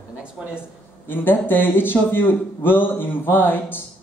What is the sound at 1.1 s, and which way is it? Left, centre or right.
A man's voice, left.